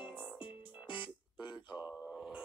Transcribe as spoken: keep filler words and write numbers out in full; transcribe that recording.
Big house.